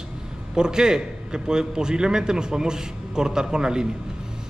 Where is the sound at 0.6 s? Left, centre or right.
Centre.